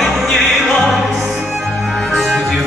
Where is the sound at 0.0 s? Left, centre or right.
Centre.